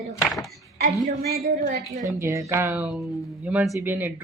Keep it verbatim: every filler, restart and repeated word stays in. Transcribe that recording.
આટલું મેં દોર્યું, આટલું. કેમ કે કા હિમાંશી બેને.